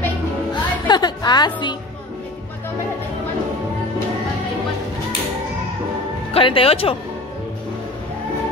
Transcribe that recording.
Ah, sí. 48.